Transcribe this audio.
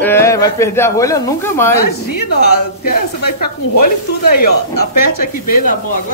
É, vai perder a rolha nunca mais. Imagina, ó, você vai ficar com rolha e tudo aí, ó. Aperte aqui bem na mão agora.